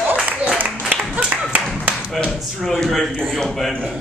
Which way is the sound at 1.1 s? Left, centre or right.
Right.